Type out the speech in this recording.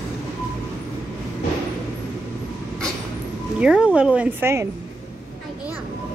You're a little insane. I am.